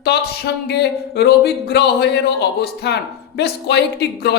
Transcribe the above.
তৎসঙ্গে রবি গ্রহেরও অবস্থান। বেশ কয়েকটি গ্রহ।